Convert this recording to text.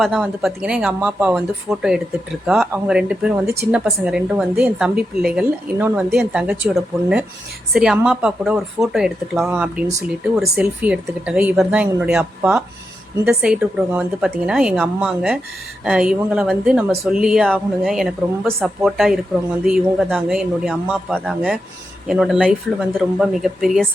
தான் வந்து பார்த்திங்கன்னா எங்கள் அம்மா அப்பா வந்து ஃபோட்டோ எடுத்துகிட்ருக்கா. அவங்க ரெண்டு பேரும் வந்து சின்ன பசங்க, ரெண்டும் வந்து என் தம்பி பிள்ளைகள், இன்னொன்று வந்து என் தங்கச்சியோட பொண்ணு. சரி, அம்மா அப்பா கூட ஒரு ஃபோட்டோ எடுத்துக்கலாம் அப்படின்னு சொல்லிட்டு ஒரு செல்ஃபி எடுத்துக்கிட்டாங்க. இவர் தான் எங்களுடைய அப்பா. இந்த சைடு இருக்கிறவங்க வந்து பார்த்திங்கன்னா எங்கள் அம்மாங்க. இவங்கள வந்து நம்ம சொல்லியே ஆகணுங்க. எனக்கு ரொம்ப சப்போர்ட்டாக இருக்கிறவங்க வந்து இவங்க தாங்க, என்னுடைய அம்மா அப்பா தாங்க. என்னோடய லைஃப்பில் வந்து ரொம்ப மிகப்பெரிய.